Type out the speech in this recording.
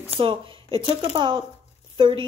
So it took about 30